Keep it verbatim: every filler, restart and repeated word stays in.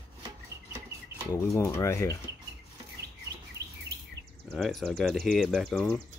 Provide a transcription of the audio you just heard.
What we want right here. All right, so I got the head back on.